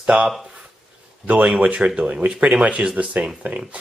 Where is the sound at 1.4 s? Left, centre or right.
Right.